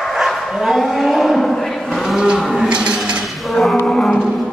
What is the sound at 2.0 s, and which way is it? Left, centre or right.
Cattle, centre.